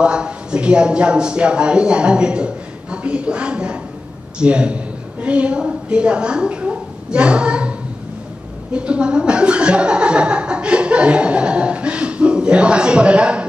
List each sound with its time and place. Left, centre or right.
0.0 s a woman's voice: centre
8.7 s speech: centre